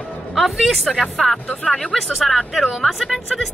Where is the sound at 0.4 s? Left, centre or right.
Centre.